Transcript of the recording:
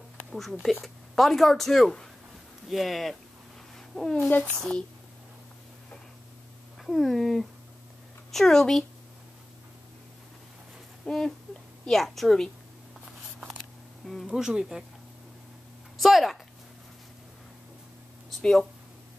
Who should we pick? Bodyguard 2. Yeah. Let's see. Cherubi. Yeah, Cherubi. Who should we pick? Psyduck. Spiel.